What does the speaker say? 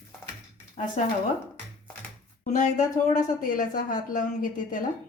असं हवं. पुन्हा एकदा थोडासा तेलाचा हात लावून घेते त्याला.